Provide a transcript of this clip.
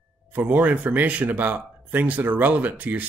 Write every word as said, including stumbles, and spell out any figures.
For more information about things that are relevant to your